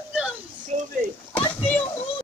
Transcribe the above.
Sylvie! I feel.